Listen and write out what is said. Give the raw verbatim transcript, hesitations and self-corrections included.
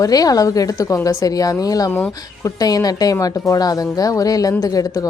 ஒரே அளவுக்கு எடுத்துக்கோங்க, சரியா? நீளமும் குட்டையும் நெட்டையும் மாட்டு போடாதுங்க, ஒரே லெந்துக்கு எடுத்துக்கோங்க.